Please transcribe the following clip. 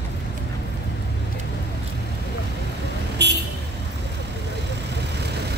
(no speech)